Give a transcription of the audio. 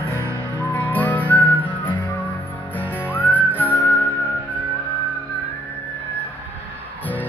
(no speech)